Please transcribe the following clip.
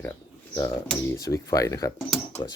ครับก็มีสวิตช์ไฟนะครับเปิด